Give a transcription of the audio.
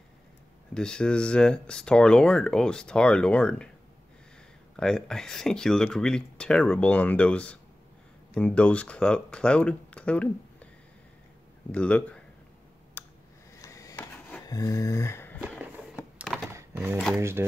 This is Star-Lord. Oh, Star-Lord. I think you look really terrible on those, in those clouded. The look. There's